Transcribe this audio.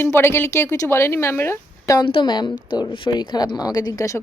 পরে গেলে কেউ কিছু বলেনি ম্যামেরা? জানতো ম্যাম তোর শরীর খারাপ, আমাকে জিজ্ঞাসা।